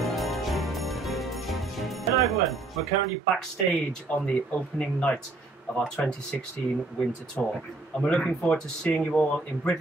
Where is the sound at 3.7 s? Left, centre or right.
Left.